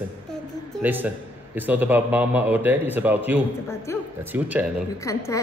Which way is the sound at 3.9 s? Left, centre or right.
Centre.